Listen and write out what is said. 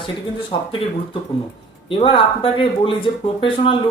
সেটি কিন্তু সব থেকে গুরুত্বপূর্ণ। এবার আপনাকে বলি যে প্রফেশনাল।